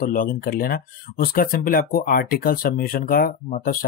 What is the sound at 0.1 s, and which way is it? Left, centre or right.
Speech, left.